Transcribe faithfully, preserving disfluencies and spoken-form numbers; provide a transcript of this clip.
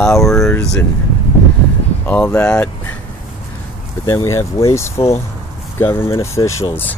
Flowers and all that. But then we have wasteful government officials.